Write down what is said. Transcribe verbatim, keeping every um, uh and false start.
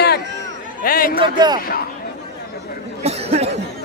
এক।